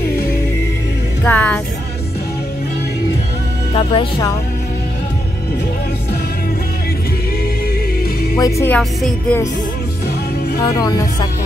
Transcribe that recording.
Guys, God bless y'all. Wait till y'all see this. Hold on a second.